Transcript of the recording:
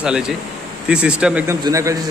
चालायची. ती सिस्टम एकदम जुन्या काळची.